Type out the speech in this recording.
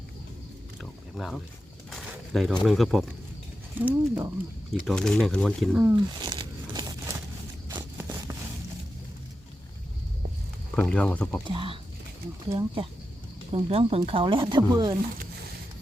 ดอกแบบงามเลย ได้ดอกหนึ่งครับผม อู้ดอก อีกดอกหนึ่งแม่งขนวนกินนะ เพิ่งเรื่องมาครับผม จ้าเผึ่งเหลืองจ้ะเผึ่งเหลืองเผึ่งเขาแล้วแต่เพิ่น